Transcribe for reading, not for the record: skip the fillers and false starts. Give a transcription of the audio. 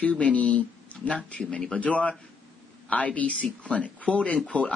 Too many, not too many, but there are IBC clinic, quote unquote.